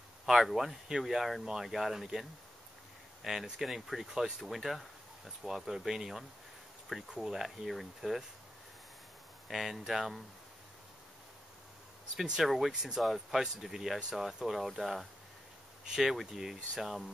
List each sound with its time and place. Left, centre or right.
0.2 s speech: centre
1.4 s speech: centre
9.5 s speech: centre
12.4 s speech: centre